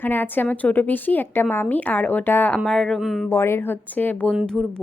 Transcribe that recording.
এখানে আছে আমার ছোটো পিসি, একটা মামি, আর ওটা আমার বরের হচ্ছে বন্ধুর।